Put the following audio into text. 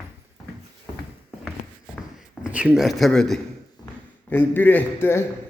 İki mərtəbədir. Yəni bir həyətdə.